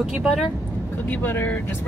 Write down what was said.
Cookie butter? Cookie butter, just